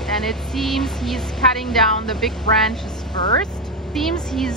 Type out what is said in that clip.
And it seems he's cutting down the big branches first. Seems he's